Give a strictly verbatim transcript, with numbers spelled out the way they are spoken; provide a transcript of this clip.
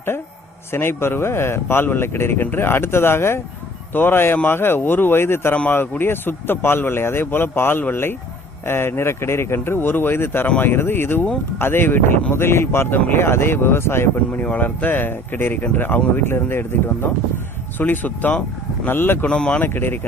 சினைப்பருவ பால் வெள்ளை கிடேரி கன்று. அடுத்ததாக தோராயமாக ஒரு வயது தரமாகக்கூடிய சுத்த பால் வெள்ளை, அதே போல் பால் வெள்ளை நிற கிடேரி கன்று ஒரு வயது தரமாகிறது. இதுவும் அதே வீட்டில் முதலில் பார்த்தோம் இல்லையா, அதே விவசாய பெண்மணி வளர்த்த கிடேரி கன்று. அவங்க வீட்டில இருந்தே எடுத்துக்கிட்டு வந்தோம். சுழி சுத்தம், நல்ல குணமான கிடேரி கன்று.